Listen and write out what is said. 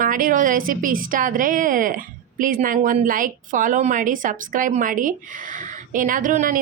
ಮಾಡಿರೋ ರೆಸಿಪಿ ಇಷ್ಟ ಆದರೆ ಪ್ಲೀಸ್ ನಂಗೆ ಒಂದು ಲೈಕ್, ಫಾಲೋ ಮಾಡಿ, ಸಬ್ಸ್ಕ್ರೈಬ್ ಮಾಡಿ. ಏನಾದರೂ ನಾನು.